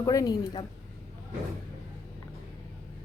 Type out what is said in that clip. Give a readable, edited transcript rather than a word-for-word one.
করে নিয়ে নিলাম।